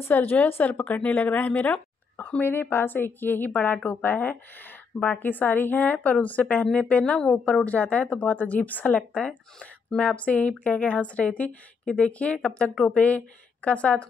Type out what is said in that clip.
Sir जो है sir पकड़ने लग रहा है मेरा। मेरे पास एक यही बड़ा टोपा है, बाकी सारी है पर उनसे पहनने पे ना वो ऊपर उठ जाता है तो बहुत अजीब सा लगता है। मैं आपसे यही कह के हंस रही थी कि देखिए कब तक टोपे का साथ।